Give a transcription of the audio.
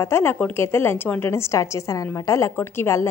తర్వాత లకోటికి అయితే లంచ్ వండడం స్టార్ట్ చేశాను అనమాట. లకోటికి వాళ్ళ.